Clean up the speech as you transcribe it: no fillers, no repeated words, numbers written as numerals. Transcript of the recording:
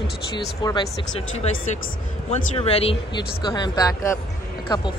To choose 4x6 or 2x6. Once you're ready, you just go ahead and back up a couple.